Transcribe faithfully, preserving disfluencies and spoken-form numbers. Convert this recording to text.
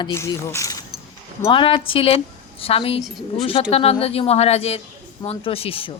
গৃহ। মহারাজ ছিলেন স্বামী পুরুষোত্তমানন্দজি মহারাজের মন্ত্র শিষ্য।